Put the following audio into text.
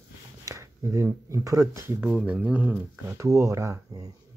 이건 imperative 명령형이니까 두어라. 예.